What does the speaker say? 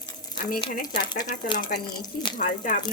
আমি এখানে 4টা কাঁচা লঙ্কা নিয়েছি। ঝালটা।